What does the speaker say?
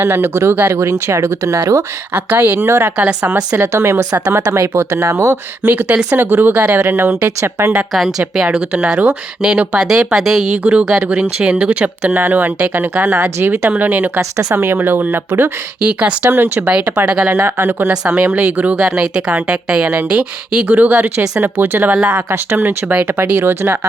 నన్ను గురువుగారి గురించి అడుగుతున్నారు. అక్క, ఎన్నో రకాల సమస్యలతో మేము సతమతమైపోతున్నాము, మీకు తెలిసిన గురువుగారు ఎవరైనా ఉంటే చెప్పండి అక్క అని చెప్పి అడుగుతున్నారు. నేను పదే పదే ఈ గురువు గారి గురించి ఎందుకు చెప్తున్నాను అంటే కనుక, నా జీవితంలో నేను కష్ట సమయంలో ఉన్నప్పుడు ఈ కష్టం నుంచి బయటపడగలనా అనుకున్న సమయంలో ఈ గురువు గారిని అయితే కాంటాక్ట్ అయ్యానండి. ఈ గురువుగారు చేసిన పూజల వల్ల ఆ కష్టం నుంచి బయటపడి ఈ రోజున